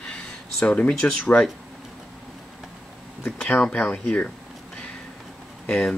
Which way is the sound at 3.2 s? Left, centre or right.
Centre.